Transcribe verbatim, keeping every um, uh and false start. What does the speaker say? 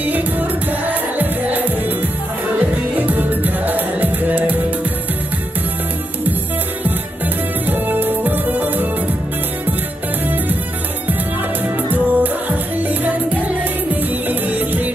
Guurka la gaadhay, xafladii guurka la gaadhay. Doodaha xilligan galaynay.